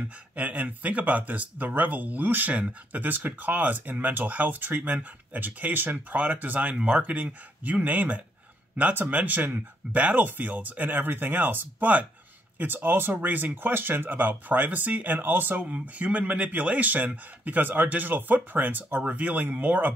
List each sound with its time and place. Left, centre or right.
0.4 s speech: right